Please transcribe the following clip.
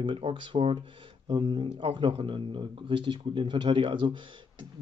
Mit Oxford auch noch einen richtig guten Innenverteidiger. Also